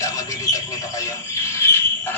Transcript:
Madidetect nito kayo.